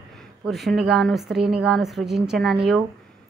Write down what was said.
పురుషునిగాను స్త్రీనిగాను సృజించెననియు.